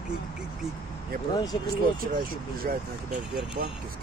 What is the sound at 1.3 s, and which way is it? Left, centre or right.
Speech, centre.